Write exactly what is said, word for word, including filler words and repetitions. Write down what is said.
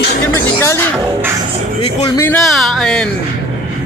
Aquí en Mexicali y culmina en